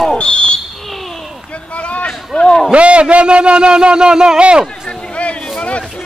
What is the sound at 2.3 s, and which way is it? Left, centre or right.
Speech, centre.